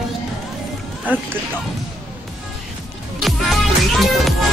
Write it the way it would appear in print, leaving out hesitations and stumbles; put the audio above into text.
That looks good though. Inspiration for the.